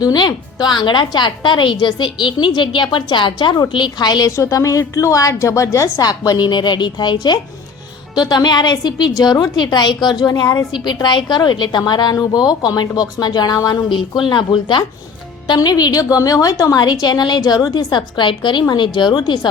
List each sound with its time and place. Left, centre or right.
0.0 s a woman's voice: left
3.1 s a woman's voice: left
4.3 s a woman's voice: left
14.3 s a woman's voice: left
15.4 s a woman's voice: left
16.8 s speech: left
18.7 s a woman's voice: left